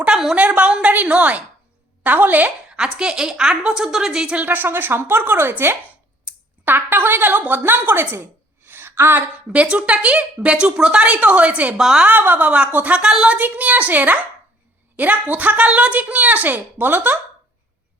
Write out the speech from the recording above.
ওটা মনের বাউন্ডারি নয়। তাহলে আজকে এই 8 বছর ধরে যেই ছেলেটার সঙ্গে সম্পর্ক রয়েছে তারটা হয়ে গেল বদনাম করেছে, আর বেচুরটা কি, বেচু প্রতারিত হয়েছে। বা বাবা বা, কোথাকার লজিক নিয়ে আসে এরা, এরা কোথাকার লজিক নিয়ে আসে বলো তো?